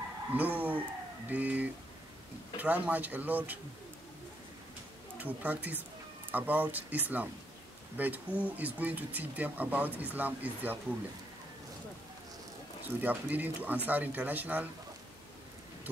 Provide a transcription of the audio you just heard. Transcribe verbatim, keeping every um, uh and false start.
No, they try much a lot to practice about Islam, but who is going to teach them about Islam is their problem. So they are pleading to Ansar International.